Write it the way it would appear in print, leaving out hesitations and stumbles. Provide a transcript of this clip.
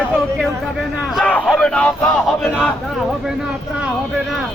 তো কেউ যাবে না। তা হবে না, তা হবে না। তা হবে না, তা হবে না।